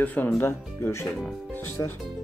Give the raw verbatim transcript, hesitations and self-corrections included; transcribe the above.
Sonunda görüşelim arkadaşlar.